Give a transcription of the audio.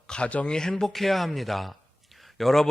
가정이 행복해야 합니다. 여러분.